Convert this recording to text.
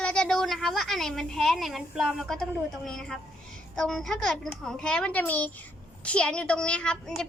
เราจะดูนะคะว่าอันไหนมันแท้อันไหนมันปลอมเราก็ต้องดูตรงนี้นะครับ ตรงถ้าเกิดเป็นของแท้มันจะมีเขียนอยู่ตรงนี้ครับ มันจะ